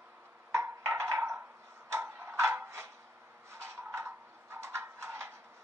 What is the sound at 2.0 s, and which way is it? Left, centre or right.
Tick-tock, right.